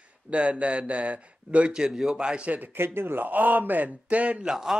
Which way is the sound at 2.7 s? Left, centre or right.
Right.